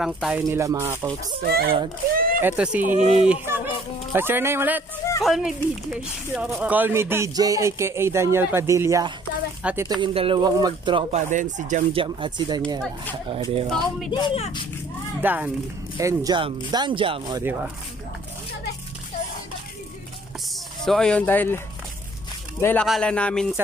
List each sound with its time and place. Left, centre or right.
0.0 s speech: centre
1.4 s speech: right
2.1 s a sound: right
2.4 s speech: centre
9.8 s speech: right
14.1 s speech: left
15.2 s speech: centre
20.8 s speech: centre
22.6 s speech: centre